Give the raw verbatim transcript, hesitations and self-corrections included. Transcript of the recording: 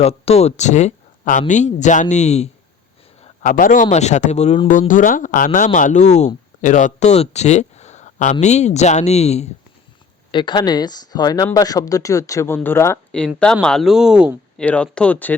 অর্থ হচ্ছে আমি জানি। আবারও আমার সাথে বলুন বন্ধুরা, আনা মালুম, এর অর্থ হচ্ছে আমি জানি। এখানে ছয় নাম্বার শব্দটি হচ্ছে বন্ধুরা ইনতা মালুম, এর অর্থ হচ্ছে।